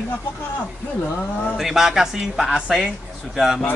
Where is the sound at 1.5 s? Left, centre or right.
Centre.